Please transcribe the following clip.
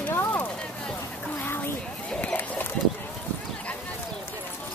No. Go, Allie.